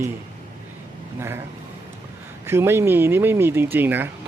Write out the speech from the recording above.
นะฮะ คือไม่มีนี่ไม่มีจริง ๆ นะ